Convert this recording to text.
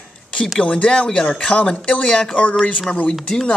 Keep going down. We got our common iliac arteries. Remember, we do not